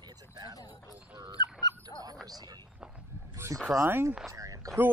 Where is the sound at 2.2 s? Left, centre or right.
Right.